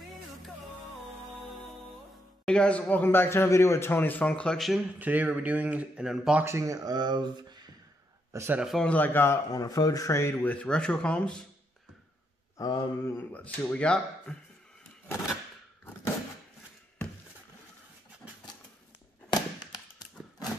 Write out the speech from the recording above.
Hey guys, welcome back to another video with Tony's Phone Collection. Today we're doing an unboxing of a set of phones I got on a phone trade with RetroComs. Let's see what we got.